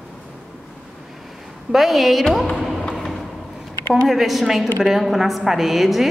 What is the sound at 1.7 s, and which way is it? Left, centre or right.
A woman's voice, centre.